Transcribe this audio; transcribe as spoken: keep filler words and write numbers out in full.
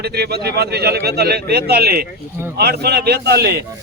ત્રીસ, બત્રીસ, પાંત્રીસ, ચાલીસ, બેતાલીસ, બેતાલીસ, આઠસો ને બેતાલીસ.